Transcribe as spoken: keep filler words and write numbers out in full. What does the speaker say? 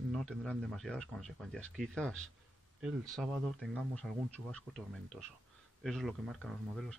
No tendrán demasiadas consecuencias. Quizás el sábado tengamos algún chubasco tormentoso. Eso es lo que marcan los modelos.